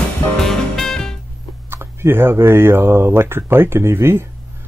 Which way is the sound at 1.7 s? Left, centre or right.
Right.